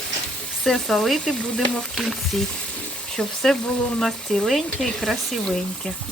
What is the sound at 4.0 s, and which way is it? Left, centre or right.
Sizzle, centre.